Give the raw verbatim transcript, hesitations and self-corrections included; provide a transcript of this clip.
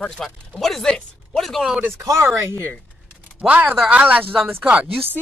Parking spot. And what is this? What is going on with this car right here? Why are there eyelashes on this car? You see?